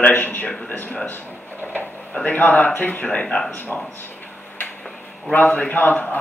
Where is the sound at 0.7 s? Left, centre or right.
Left.